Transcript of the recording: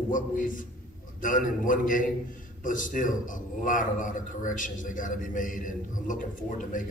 What we've done in one game, but still a lot of corrections that got to be made, and I'm looking forward to making.